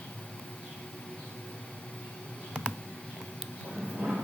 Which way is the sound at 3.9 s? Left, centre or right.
Centre.